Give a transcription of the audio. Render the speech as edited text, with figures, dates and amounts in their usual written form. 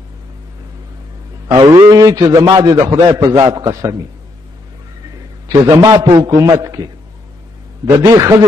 او وی چې زما د خدای په ذات قسمی چې زما په حکومت کې د دې ښځې.